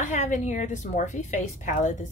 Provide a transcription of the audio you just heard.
I have in here this Morphe face palette. This